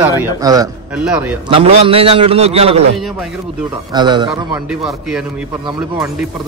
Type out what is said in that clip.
അറിയാം. അതെ, എല്ലാം അറിയാം. നമ്മൾ വന്നു കഴിഞ്ഞാൽ അങ്ങോട്ട് നോക്കി നടക്കുള്ളൂ. കഴിഞ്ഞാൽ ഭയങ്കര ബുദ്ധിമുട്ടാണ്. അതെ. കാരണം വണ്ടി പാർക്ക് ചെയ്യാനും ഈ നമ്മളിപ്പോ വണ്ടി ഇപ്പുറത്ത്.